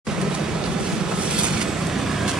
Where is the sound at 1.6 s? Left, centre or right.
Centre.